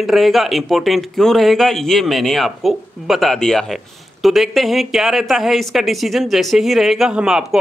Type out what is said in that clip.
रहेगा, इंपॉर्टेंट क्यों रहेगा ये मैंने आपको बता दिया है। तो देखते हैं क्या रहता है इसका डिसीजन, जैसे ही रहेगा हम आपको।